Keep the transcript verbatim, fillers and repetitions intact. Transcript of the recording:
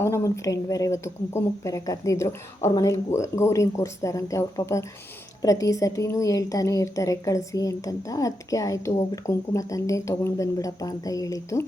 ನಮ್ಮನ ಫ್ರೆಂಡ್ ಬೇರೆ ಇವತ್ತು ಕುಂಕುಮಕ್ಕೆ ಬೇರೆ ಕರೆದಿದ್ರು. ಅವ್ರ ಮನೇಲಿ ಗೌರಿನ ಕೂರಿಸ್ತಾರಂತೆ. ಅವ್ರ ಪಾಪ ಪ್ರತಿ ಸರ್ತಿನೂ ಹೇಳ್ತಾನೆ ಇರ್ತಾರೆ ಕಳಿಸಿ ಅಂತಂತ. ಅದಕ್ಕೆ ಆಯಿತು, ಹೋಗ್ಬಿಟ್ಟು ಕುಂಕುಮ ತಂದೆ ತೊಗೊಂಡು ಬಂದುಬಿಡಪ್ಪ ಅಂತ ಹೇಳಿದ್ದು.